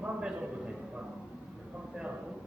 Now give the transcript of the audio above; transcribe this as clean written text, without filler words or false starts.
만 배 정도 되니까 확대하고.